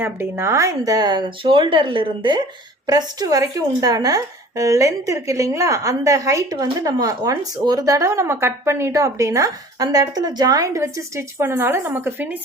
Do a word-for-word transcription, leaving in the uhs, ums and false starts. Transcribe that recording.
அப்படின்னா இந்த ஷோல்டர்ல இருந்து பிரஸ்ட் வரைக்கும் உண்டான லென்த் இருக்கு இல்லைங்களா, அந்த ஹைட் வந்து நம்ம ஒன்ஸ் ஒரு தடவை நம்ம கட் பண்ணிட்டோம் அப்படின்னா அந்த இடத்துல ஜாயிண்ட் வச்சு ஸ்டிச் பண்ணனால நமக்கு ஃபினிஷிங்.